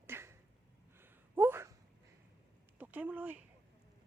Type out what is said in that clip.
อู้ ตกใจหมดเลย